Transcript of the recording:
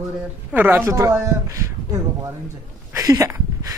राजपुत्र।